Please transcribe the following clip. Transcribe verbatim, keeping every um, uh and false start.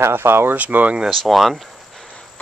Half hours mowing this lawn.